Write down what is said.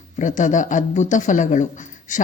ವ್ರತದ ಅದ್ಭುತ ಫಲಗಳು.